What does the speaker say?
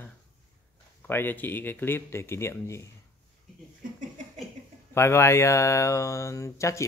Quay cho chị cái clip để kỷ niệm chị. Vài vài chắc chị.